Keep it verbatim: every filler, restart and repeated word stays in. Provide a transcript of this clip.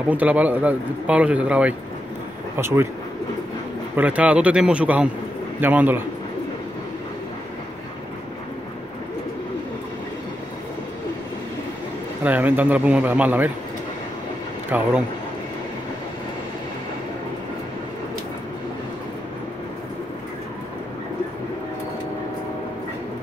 La punta de la pala, del palo se traba ahí para subir. Pero estaba todo el tiempo en su cajón, llamándola. Ahora ya dando la pluma para llamarla, mira. Cabrón.